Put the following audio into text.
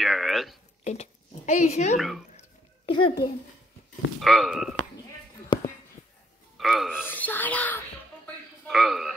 Yes. Good. Are you sure? No. It's again. Shut up.